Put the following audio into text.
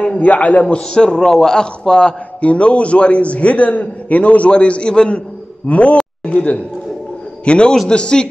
يَعْلَمُ السِّرَّ وَأَخْفَى. He knows what is hidden. He knows what is even more hidden. He knows the secret.